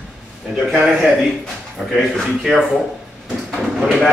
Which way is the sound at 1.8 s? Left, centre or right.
Right.